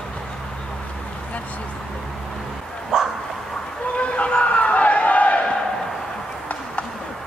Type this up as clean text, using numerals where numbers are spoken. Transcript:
Dla wszystkich.